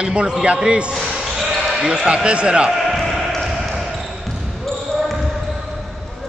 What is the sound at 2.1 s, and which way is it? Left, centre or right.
Speech, right.